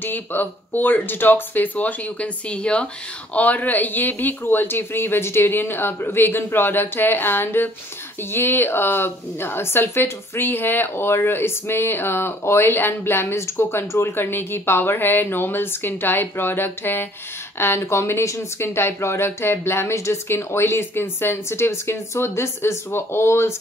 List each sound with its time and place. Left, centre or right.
0.0 s speech: left
3.3 s speech: left
14.2 s speech: left
17.6 s speech: left
18.6 s speech: left